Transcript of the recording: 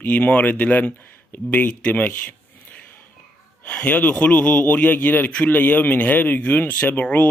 İmar edilen beyt demek. Yedhuluhu oraya girer külle yevmin her gün seb'ûne.